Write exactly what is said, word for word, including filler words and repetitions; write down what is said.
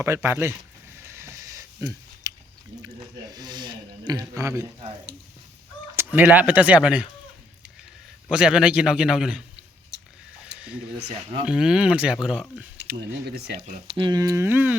ไปปาดเลย อืม อืมเอามาพี่ นี่แหละเป็นตาแซ่บแล้วนี่ พอแซ่บจังไดกินเอากินเอาอยู่นี่ กินดูจะแสบเนาะ อืมมันแซ่บกระดอก เหมือนนี่เป็นจะแสบเลย อืม